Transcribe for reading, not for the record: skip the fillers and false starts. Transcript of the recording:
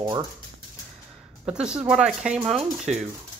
But this is what I came home to.